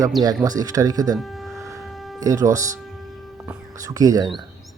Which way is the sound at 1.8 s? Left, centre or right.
Centre.